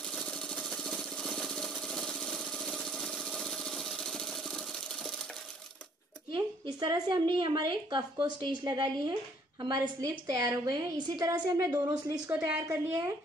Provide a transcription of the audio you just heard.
ये इस तरह से हमने हमारे कफ को स्टिच लगा ली है, हमारे स्लीव्स तैयार हो गए हैं। इसी तरह से हमने दोनों स्लीव्स को तैयार कर लिया है।